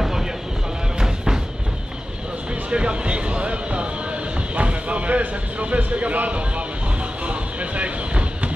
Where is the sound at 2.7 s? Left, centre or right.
Right.